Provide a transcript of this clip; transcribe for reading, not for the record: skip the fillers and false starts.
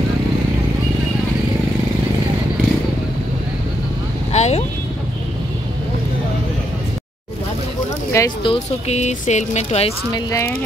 आयो गाइस 200 की सेल में टॉयस मिल रहे हैं।